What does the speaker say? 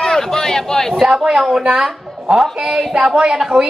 Aboy, Aboy. Si Aboy ang una. Okay, si Aboy ang nakawin.